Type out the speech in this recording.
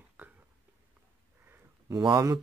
뭐 아무튼.